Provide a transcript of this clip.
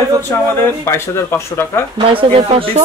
হচ্ছে আমাদের 22,500 টাকা। 22,500।